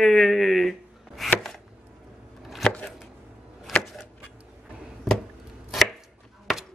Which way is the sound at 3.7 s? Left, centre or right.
Centre.